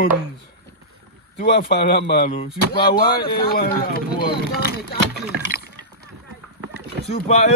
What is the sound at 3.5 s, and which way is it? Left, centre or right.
Speech, left.